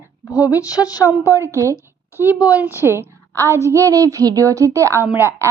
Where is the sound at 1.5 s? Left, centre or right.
Right.